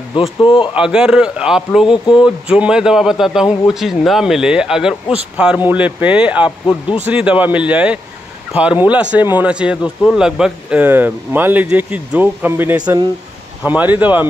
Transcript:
दोस्तों अगर आप लोगों को जो मैं दवा बताता हूँ वो चीज़ ना मिले, अगर उस फार्मूले पे आपको दूसरी दवा मिल जाए, फार्मूला सेम होना चाहिए दोस्तों। लगभग मान लीजिए कि जो कम्बिनेशन हमारी दवा।